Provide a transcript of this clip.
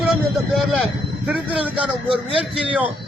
என்ற பெயர்ல திருத்துறதுக்கான ஒரு முயற்சியிலையும்.